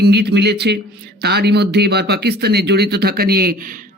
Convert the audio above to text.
ইঙ্গিত মিলেছে। তারই মধ্যে এবার পাকিস্তানের জড়িত থাকা নিয়ে।